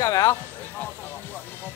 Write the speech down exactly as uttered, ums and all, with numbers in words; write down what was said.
係咪啊？